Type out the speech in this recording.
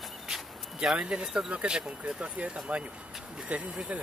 Ya venden estos bloques de concreto así de tamaño. Usted simplemente le